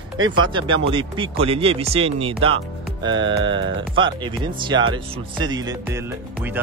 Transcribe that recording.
E infatti abbiamo dei piccoli e lievi segni da far evidenziare sul sedile del guidatore.